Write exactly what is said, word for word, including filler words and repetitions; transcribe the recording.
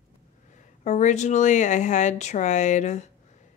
Originally, I had tried